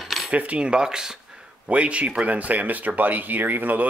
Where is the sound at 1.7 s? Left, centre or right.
Right.